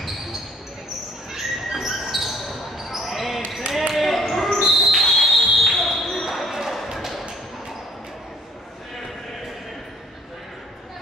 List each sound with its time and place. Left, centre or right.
1.3 s basketball bounce: centre
6.9 s music: centre